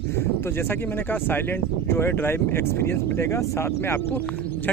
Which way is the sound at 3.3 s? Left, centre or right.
Left.